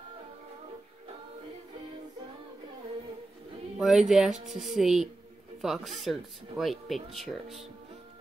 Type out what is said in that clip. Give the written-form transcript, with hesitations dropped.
Why do they have to say Fox shirts, white pictures?